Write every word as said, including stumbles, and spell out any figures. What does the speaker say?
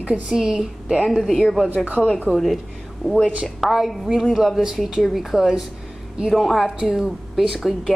You could see the end of the earbuds are color-coded, which I really love this feature because you don't have to basically guess.